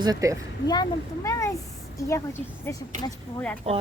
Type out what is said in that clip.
Позитив. Я не втомилась і я хочу піти, щоб кудись погуляти.